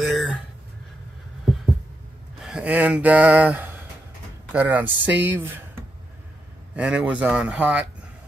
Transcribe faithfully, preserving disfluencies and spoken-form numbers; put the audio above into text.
There. And uh, got it on save, and it was on hot.